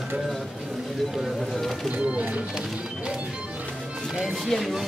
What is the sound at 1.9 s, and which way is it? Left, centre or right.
Speech, right.